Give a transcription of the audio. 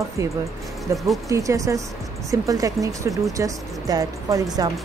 Favor. The book teaches us simple techniques to do just that. For example,